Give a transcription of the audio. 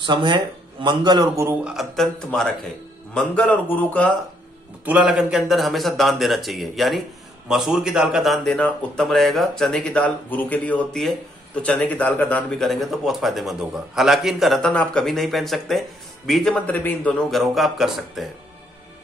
सम है। मंगल और गुरु अत्यंत मारक है। मंगल और गुरु का तुला लगन के अंदर हमेशा दान देना चाहिए, यानी मसूर की दाल का दान देना उत्तम रहेगा। चने की दाल गुरु के लिए होती है, तो चने की दाल का दान भी करेंगे तो बहुत फायदेमंद होगा। हालांकि इनका रतन आप कभी नहीं पहन सकते, बीज मंत्र भी इन दोनों ग्रहों का आप कर सकते हैं।